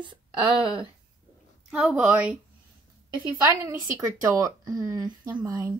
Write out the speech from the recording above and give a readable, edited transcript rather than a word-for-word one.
Oh boy. If you find any secret door... Never mind.